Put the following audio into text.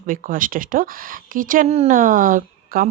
ಬೇಕೋ ಅಷ್ಟಷ್ಟು. ಕಿಚನ್.